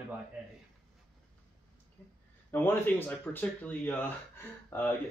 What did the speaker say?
By A. Okay. Now, one of the things I particularly get